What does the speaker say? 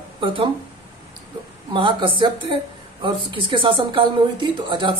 प्रथम महाकश्यप थे। और किसके शासनकाल में हुई थी? तो अजात